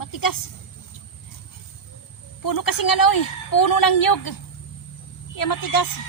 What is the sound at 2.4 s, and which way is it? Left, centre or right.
A woman's voice, left.